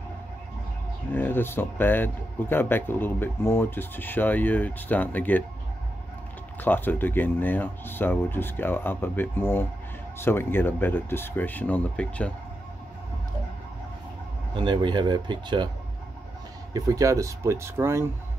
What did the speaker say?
Yeah, that's not bad. We'll go back a little bit more just to show you. It's starting to get cluttered again now, so we'll just go up a bit more so we can get a better discretion on the picture. And there we have our picture. If we go to split screen,